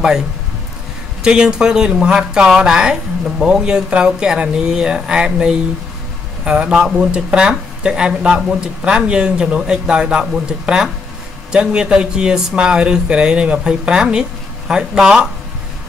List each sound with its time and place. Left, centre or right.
1.2 s speech: centre